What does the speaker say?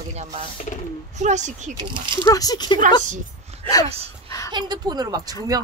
그냥 막 후라시 켜고 막. 후라시 켜고. 후라시. 핸드폰으로 막 조명.